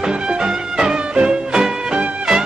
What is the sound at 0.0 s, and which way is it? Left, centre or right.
Music, centre.